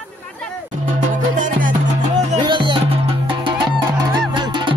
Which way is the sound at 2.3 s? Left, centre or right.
Right.